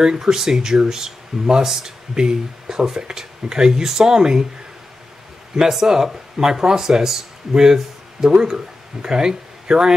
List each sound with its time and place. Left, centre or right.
0.0 s speech: centre
5.6 s speech: centre